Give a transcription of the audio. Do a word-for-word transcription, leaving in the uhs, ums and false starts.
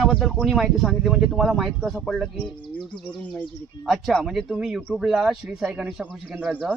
बद्दल कोणी माहिती सांगितली? म्हणजे तुम्हाला माहित कसं पडलं की? युट्यूबवरून माहिती घेतली. अच्छा, म्हणजे तुम्ही युट्यूबला श्री साई गणेशा कृषी केंद्राचं.